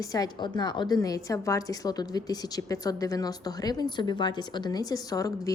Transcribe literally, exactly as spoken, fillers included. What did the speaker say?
Одна одиниця, вартість лоту дві тисячі п'ятсот дев'яносто гривень, собівартість одиниці сорок дві.